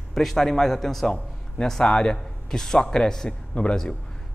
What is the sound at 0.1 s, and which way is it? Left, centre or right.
A man's voice, centre.